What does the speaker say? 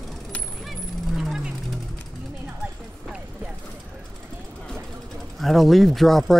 I had a leaf drop right.